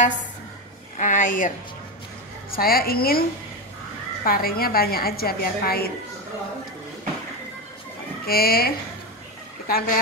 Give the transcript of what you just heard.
Air. Saya ingin parenya banyak aja biar pahit. Oke, kita ambil.